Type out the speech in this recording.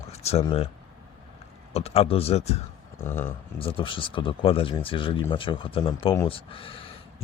Chcemy od A do Z za to wszystko dokładać, więc jeżeli macie ochotę nam pomóc.